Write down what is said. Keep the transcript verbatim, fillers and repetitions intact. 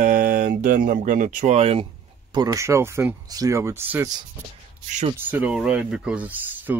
And then I'm gonna try and put a shelf in, see how it sits. Should sit alright because it's still